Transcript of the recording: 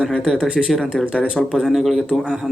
ಹೇಳ್ತಾರೆ ಶಿಶಿರ್ ಅಂತ ಹೇಳ್ತಾರೆ. ಸ್ವಲ್ಪ ಜನಗಳಿಗೆ.